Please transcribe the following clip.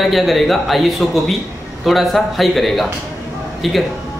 क्या करेगा, ISO को भी थोड़ा सा हाई करेगा, ठीक है।